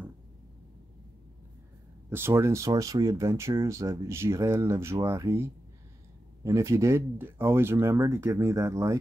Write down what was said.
The Sword and Sorcery Adventures of Jirel of Joiry. And if you did, always remember to give me that like.